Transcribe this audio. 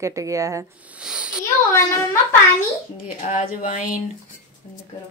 Cut गया है। ये होगा ना मम्मा पानी। ये अजवाइन बंद करो।